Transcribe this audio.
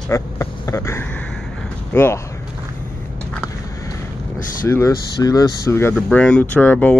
Ugh. Let's see, let's see, let's see. We got the brand new turbo